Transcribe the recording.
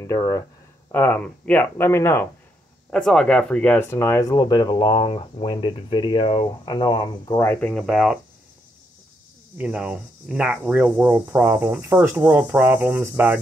Endura. Yeah, let me know. That's all I got for you guys tonight. It's a little bit of a long-winded video. I know I'm griping about, you know, not real world problems, first world problems by